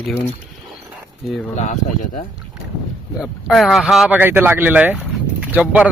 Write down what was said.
घेऊन हे बघा. पाहिजे होता. हा बघा, इथे लागलेला आहे जब्बर.